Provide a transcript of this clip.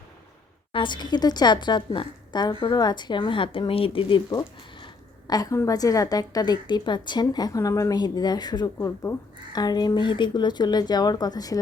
আজকে কিন্তু চাঁদ রাত না, তারপরেও আজকে আমি হাতে মেহেদি দিব। এখন বাজে রাত 1টা, দেখতেই পাচ্ছেন। এখন আমরা মেহেদি দেওয়া শুরু করব। আর এই মেহেদিগুলো চলে যাওয়ার কথা ছিল।